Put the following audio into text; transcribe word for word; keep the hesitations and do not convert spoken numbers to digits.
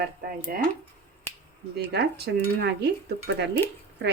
ಬರ್ತಾ ಇದೆ. ಇದೀಗ ಚೆನ್ನಾಗಿ ತುಪ್ಪದಲ್ಲಿ ಫ್ರೈ.